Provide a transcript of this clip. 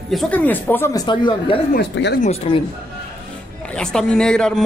Y eso que mi esposa me está ayudando. Ya les muestro, miren. Allá está mi negra hermosa.